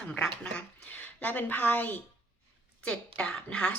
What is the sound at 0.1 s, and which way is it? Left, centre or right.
A woman's voice, centre.